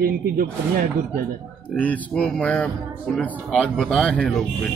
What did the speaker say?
इनकी जो कमियां है दूर किया जाए। इसको मैं पुलिस आज बताए हैं लोग।